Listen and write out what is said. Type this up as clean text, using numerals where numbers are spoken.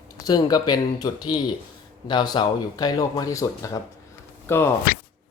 ซึ่งก็เป็นจุดที่ดาวเสาร์อยู่ใกล้โลกมากที่สุดนะครับ ก็